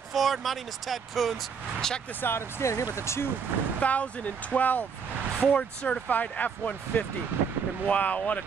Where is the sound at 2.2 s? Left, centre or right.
Left.